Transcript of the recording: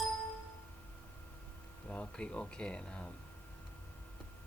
แล้วคลิกโอเคนะครับ